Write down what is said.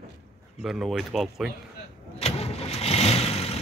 Birini o'ytib olib qo'ying.